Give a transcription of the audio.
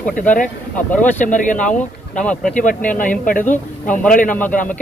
ಕೊಟ್ಟಿದ್ದಾರೆ. ಆ ಭರವಸೆ ಮೇರೆಗೆ ನಾವು ನಮ್ಮ ಪ್ರತಿಭಟನೆಯನ್ನು ಹಿಂಪಡೆದು ನಾವು ಮರಳಿ ನಮ್ಮ ಗ್ರಾಮಕ್ಕೆ.